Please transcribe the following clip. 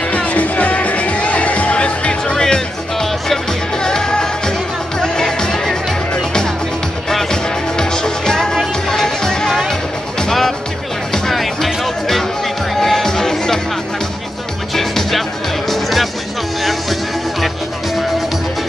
This pizzeria is 7 years. Process. Particular kind, I know today we're featuring the stuffed hot pepper pizza, which is definitely, definitely something that everybody's going to be talking about tomorrow.